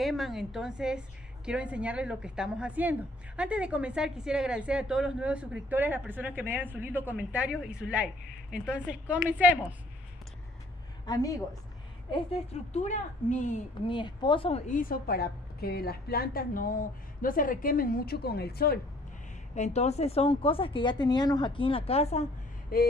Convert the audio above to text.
Queman, entonces quiero enseñarles lo que estamos haciendo. Antes de comenzar, quisiera agradecer a todos los nuevos suscriptores, las personas que me dan sus lindos comentarios y su like. Entonces, comencemos. Amigos, esta estructura mi esposo hizo para que las plantas no se requemen mucho con el sol. Entonces son cosas que ya teníamos aquí en la casa.